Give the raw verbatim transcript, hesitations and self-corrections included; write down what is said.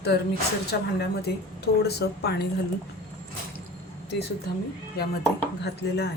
तर मिक्सरच्या भांड्यामध्ये थोडंसं पाणी घालून ते सुद्धा मी यामध्ये घातलेलं आहे.